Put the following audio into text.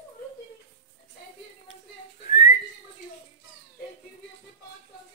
ऐसी एनिवर्सरी आज तक किसी की नहीं बनी होगी। एक बीवी अपने 5 साल।